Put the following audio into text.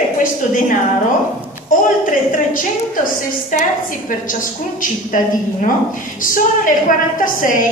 Questo denaro, oltre 300 sesterzi per ciascun cittadino, solo nel 46